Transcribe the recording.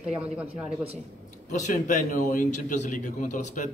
Speriamo di continuare così. Prossimo impegno in Champions League, come te lo aspetti?